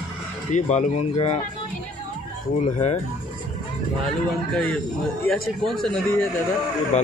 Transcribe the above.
ये बालूगंगा पुल है। बालूगंगा ये अच्छा कौन सा नदी है दादा? ये।